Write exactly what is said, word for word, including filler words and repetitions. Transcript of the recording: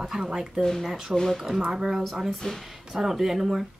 I kind of like the natural look of my eyebrows, honestly, so I don't do that no more.